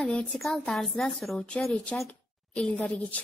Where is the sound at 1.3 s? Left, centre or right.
Left.